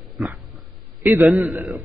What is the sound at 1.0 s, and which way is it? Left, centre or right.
Speech, right.